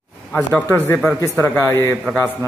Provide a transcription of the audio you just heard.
आज doctors day पर किस तरह का ये प्रकाश?